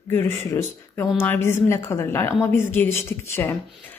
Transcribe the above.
Görüşürüz ve onlar bizimle kalırlar ama biz geliştikçe,